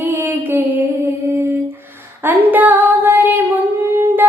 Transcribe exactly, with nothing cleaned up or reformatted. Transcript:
ಹೇಗೆ ಅಂದಾವರೆ ಮುಂದ.